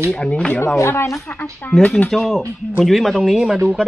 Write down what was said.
อันนี้เดี๋ยวเรา อะไรนะคะอาจารย์ เนื้อจิงโจ้ คุณยุ้ยมาตรงนี้มาดูก็